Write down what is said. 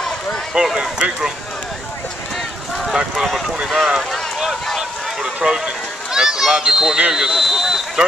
Cortland Vigram. Back for number 29 for the Trojans. That's Elijah Cornelius.